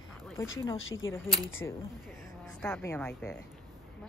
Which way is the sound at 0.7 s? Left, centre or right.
Left.